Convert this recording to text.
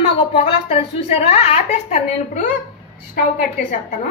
మాకు పొగలు వస్తాను చూసారా, ఆపేస్తాను నేను ఇప్పుడు స్టవ్ కట్టేసేస్తాను.